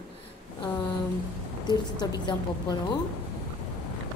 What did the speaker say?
தீர்த்த தொட்டிக்கு தான் போக போகிறோம்.